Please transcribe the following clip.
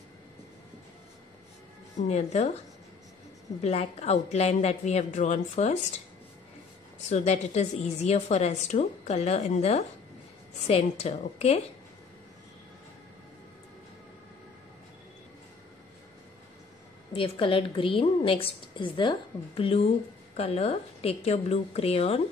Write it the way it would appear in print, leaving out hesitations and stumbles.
Near the black outline that we have drawn first, so that it is easier for us to color in the center. Okay. We have colored green. Next is the blue color. Take your blue crayon.